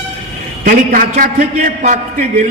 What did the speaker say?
তাহলে কাঁচা থেকে পাকতে গেলে।